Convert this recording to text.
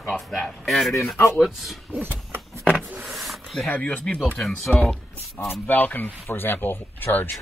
Off that. Added in outlets that have USB built in, so Val can, for example, charge.